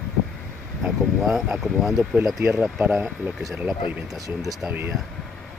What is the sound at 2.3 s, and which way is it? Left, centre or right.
Speech, right.